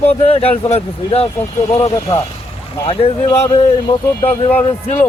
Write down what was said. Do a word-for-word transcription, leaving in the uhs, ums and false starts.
পথে গাড়ি চালাইতেছে, এটা সবচেয়ে বড় কথা। আগে যেভাবে এই মোটরটা যেভাবে ছিল।